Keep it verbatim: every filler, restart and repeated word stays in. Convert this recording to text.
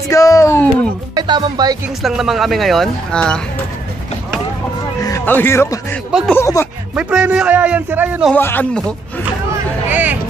Let's go! Ay, tamang Vikings lang naman kami ngayon. Ah. Ang hirap. Magbuko ba? May preno yung kaya yan, sir. Ayun, hawakan mo. Eh.